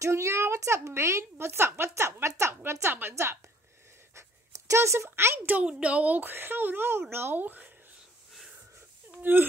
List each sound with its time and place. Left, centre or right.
0.0 s a woman's voice: right
4.1 s writing: right
5.5 s speech: right
9.2 s speech: right